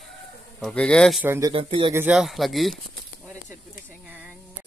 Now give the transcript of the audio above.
Oke guys, lanjut nanti ya guys ya lagi.